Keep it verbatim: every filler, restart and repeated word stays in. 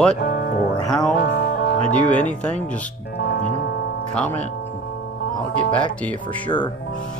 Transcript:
What or how I do anything, just, you know, comment. I'll get back to you for sure.